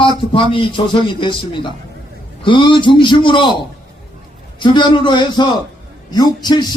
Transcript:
스마트팜이 조성이 됐습니다. 그 중심으로 주변으로 해서 60,